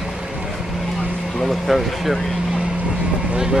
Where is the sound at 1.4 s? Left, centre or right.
Centre.